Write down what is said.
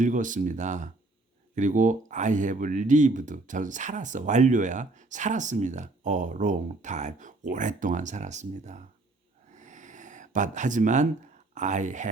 늙었습니다. 그리고 I have lived. 저는 살았어. 완료야. 살았습니다. A long time. 오랫동안 살았습니다. But 하지만 I